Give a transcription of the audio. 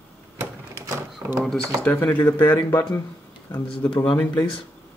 So this is definitely the pairing button, and this is the programming place.